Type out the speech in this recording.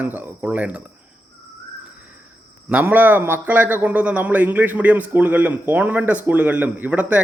കൊള്ളേണ്ടത്. നമ്മൾ മക്കളെയൊക്കെ കൊണ്ടുവന്ന് നമ്മൾ ഇംഗ്ലീഷ് മീഡിയം സ്കൂളുകളിലും കോൺവെൻറ്റ് സ്കൂളുകളിലും ഇവിടുത്തെ.